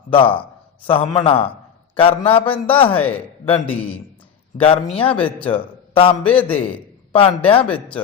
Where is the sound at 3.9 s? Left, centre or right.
Left.